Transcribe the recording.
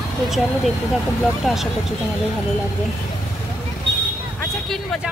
তো চলো দেখতে থাকো ব্লগটা, আশা করছি তোমাদের ভালো লাগবে। আচ্ছা কিনবো।